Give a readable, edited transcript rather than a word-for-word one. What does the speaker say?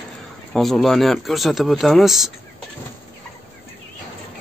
Hozir ularni ham ko'rsatib o'tamiz.